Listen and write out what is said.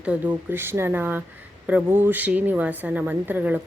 ಕೃಷ್ಣನ, ಪ್ರಭು ಶ್ರೀನಿವಾಸನ ಮಂತ್ರಗಳ.